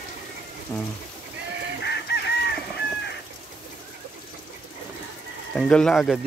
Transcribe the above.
Tanggal na agad.